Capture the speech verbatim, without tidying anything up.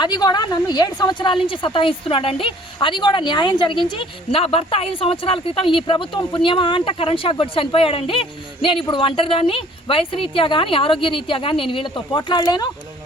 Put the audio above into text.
అది కూడా నన్ను ఏడు సంవత్సరాల నుంచి సతాయిస్తున్నాడండి. అది కూడా న్యాయం జరిగించి, నా భర్త ఐదు సంవత్సరాల క్రితం ఈ ప్రభుత్వం పుణ్యమా అంట కరెంట్ షాక్ కొట్టి చనిపోయాడండి. నేను ఇప్పుడు ఒంటరిదాన్ని, వయసు రీత్యా కానీ ఆరోగ్య రీత్యా కానీ నేను వీళ్ళతో పోట్లాడలేను.